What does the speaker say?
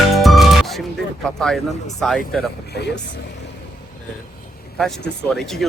Şimdi Pattaya'nın sahil tarafındayız. Birkaç gün sonra, 2 gün.